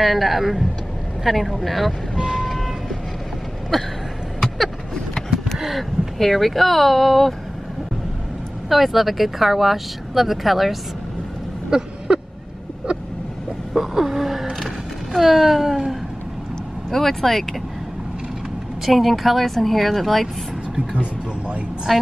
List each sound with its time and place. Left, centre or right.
0.0 s speech: centre
2.4 s vehicle: centre
3.7 s speech: centre
5.8 s speech: centre
8.6 s speech: centre
12.1 s vehicle: right
13.9 s gasp: centre
15.1 s a sound: centre
16.9 s speech: centre
18.9 s speech: centre
20.9 s speech: right
21.9 s speech: centre